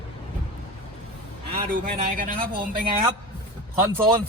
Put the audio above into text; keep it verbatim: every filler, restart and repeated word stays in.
อ่าดูภายในกันนะครับผมเป็นไงครับ คอนโซล